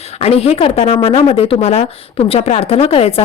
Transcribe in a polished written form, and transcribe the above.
आणि हे करताना मनामध्ये तुम्हाला तुमच्या प्रार्थना करायचा.